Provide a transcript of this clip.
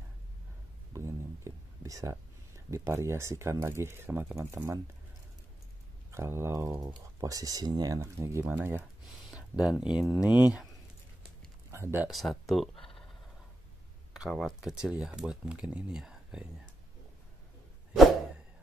Begini mungkin bisa divariasikan lagi sama teman-teman kalau posisinya enaknya gimana ya. Dan ini ada satu kawat kecil ya buat mungkin ini ya kayaknya. Ya.